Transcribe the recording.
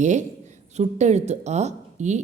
ஏ, சுட்டெழுத்து அ, இ.